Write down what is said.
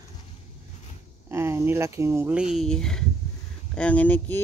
Nah, ini lagi nguli. Kayak ngene iki.